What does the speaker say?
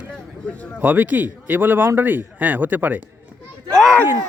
হবে কি এ বলে বাউন্ডারি? হ্যাঁ, হতে পারে। কিন্তু।